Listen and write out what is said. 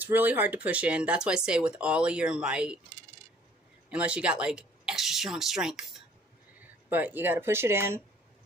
It's really hard to push in. That's why I say with all of your might, unless you got like extra strong strength. But you got to push it in.